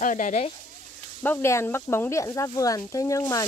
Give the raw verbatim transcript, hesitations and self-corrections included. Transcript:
Ờ để đấy. Bóc đèn, bóc bóng điện ra vườn. Thế nhưng mà